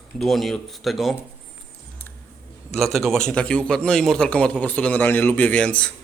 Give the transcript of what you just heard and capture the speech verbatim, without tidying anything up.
Dłoni od tego. Dlatego właśnie taki układ. No i Mortal Kombat po prostu generalnie lubię, więc.